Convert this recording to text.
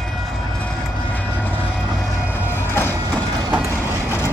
(no speech)